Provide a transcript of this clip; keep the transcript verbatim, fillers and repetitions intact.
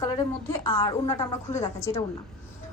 কালারের মধ্যে। আর ওড়নাটা আমরা খুলে দেখাচ্ছি, এটা ওড়না।